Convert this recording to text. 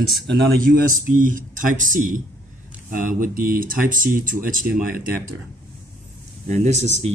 Another USB Type-C with the Type-C to HDMI adapter. And this is the